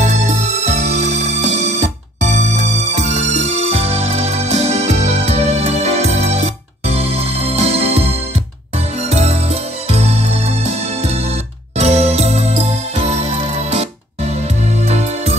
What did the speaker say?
(no speech)